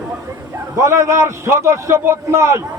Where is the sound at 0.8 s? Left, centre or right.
Right.